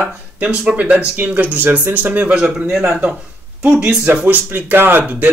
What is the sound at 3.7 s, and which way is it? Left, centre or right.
Speech, right.